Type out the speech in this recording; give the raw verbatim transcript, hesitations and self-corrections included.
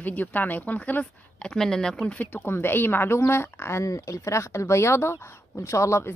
الفيديو بتاعنا يكون خلص. أتمنى ان أكون فدتكم باي معلومة عن الفراخ البياضه، وان شاء الله بإذن.